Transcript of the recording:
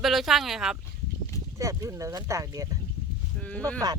เป็นรสชาติไงครับ แซ่บอยู่เหนือกันตากแดด อื มันบ่ฝาด